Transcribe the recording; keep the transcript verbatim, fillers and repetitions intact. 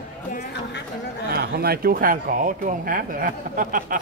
À, hôm nay chú khang cổ, chú không hát được.